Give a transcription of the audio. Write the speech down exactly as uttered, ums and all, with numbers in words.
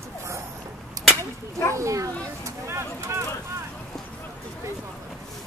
Now there's nobody.